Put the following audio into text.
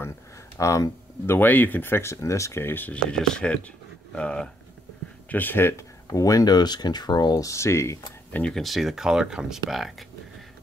The way you can fix it in this case is you just hit Windows Control C, and you can see the color comes back.